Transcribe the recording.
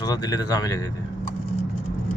সোজা দিলে তো ঝামেলা যেতে।